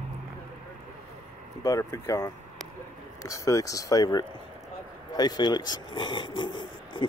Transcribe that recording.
Butter pecan. It's Felix's favorite. Hey, Felix.